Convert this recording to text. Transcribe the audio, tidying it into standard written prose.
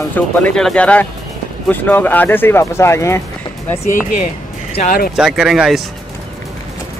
हमसे ऊपर नहीं चढ़ा जा रहा है, कुछ लोग आधे से ही वापस आ गए हैं। बस यही के चार। चेक करें गाइस।